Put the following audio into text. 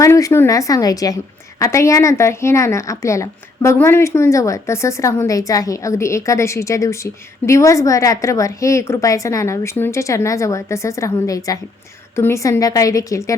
भगवान विष्णूंना सांगायची आहे. आता यानंतर हे नाणं आपल्याला भगवान विष्णूंजवळ तसंच राहून द्यायचं आहे. अगदी एकादशीच्या दिवशी दिवसभर रात्रभर हे 1 रुपयाचं नाणं विष्णूंच्या चरणाजवळ तसंच राहून द्यायचं आहे. तुम्ही संध्याकाळी देखील त्या